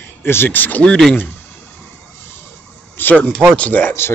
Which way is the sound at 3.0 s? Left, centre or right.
Left.